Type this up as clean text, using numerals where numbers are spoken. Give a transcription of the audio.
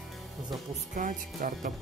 Запускать. Карта.